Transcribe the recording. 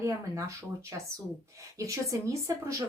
Нашого часу. Якщо це місце проживання.